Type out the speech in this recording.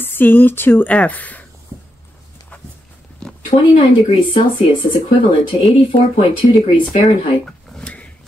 C to F. 29 degrees Celsius is equivalent to 84.2 degrees Fahrenheit.